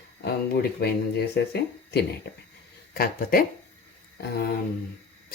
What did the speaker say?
ఉడికిపోయిందని చేసేసి తినేయటమే. కాకపోతే.